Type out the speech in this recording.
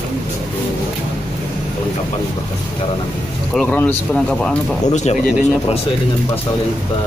Untuk kelengkapan berkas perkara nanti. Kalau kronologis penangkapan anu Pak, Modusnya, Pak, kejadiannya Pak. Sesuai dengan pasal yang kita